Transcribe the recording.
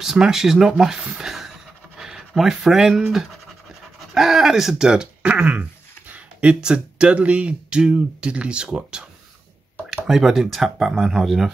Smash is not my friend. Ah, it's a dud. It's a duddly do diddly squat. Maybe I didn't tap Batman hard enough.